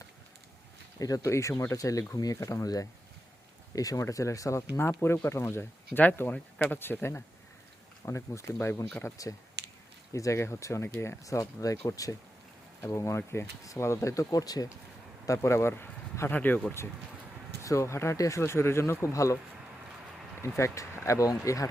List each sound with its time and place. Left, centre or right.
0.9 s speech: left
8.0 s speech: left
9.2 s speech: left
11.3 s speech: left
12.8 s speech: left
15.4 s speech: left
17.6 s speech: left
20.6 s speech: left